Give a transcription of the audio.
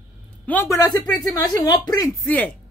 Wọ́n gbé lọ sí printing machine, wọ́n print ẹ̀.